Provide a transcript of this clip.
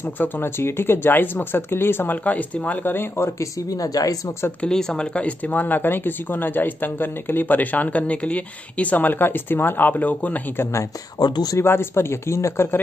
मकसद होना चाहिए, ठीक है। जायज़ मकसद के लिए इस अमल का इस्तेमाल करें और किसी भी नाजायज़ मकसद के लिए इस अमल का इस्तेमाल ना करें। किसी को नाजायज़ तंग करने के लिए, परेशान करने के लिए इस अमल का इस्तेमाल आप लोगों को नहीं करना है। और दूसरी बात, इस पर यकीन रखकर करें।